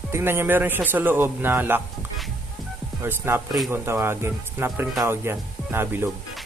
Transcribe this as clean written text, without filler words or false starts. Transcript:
Tingnan nyo, meron siya sa loob na lock or snap ring kung tawagin. Snap ring tawag yan, na bilog.